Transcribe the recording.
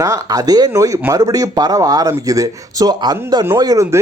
அதே நோய் மறுபடியும் பரவ ஆரம்பிக்குது. ஸோ அந்த நோயிலிருந்து